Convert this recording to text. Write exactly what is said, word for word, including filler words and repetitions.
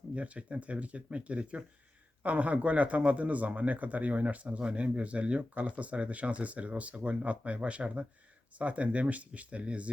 Gerçekten tebrik etmek gerekiyor. Ama ha, gol atamadığınız zaman ne kadar iyi oynarsanız oynayın bir özelliği yok. Galatasaray'da şans eseri de olsa golünü atmayı başardı. Zaten demiştik işte.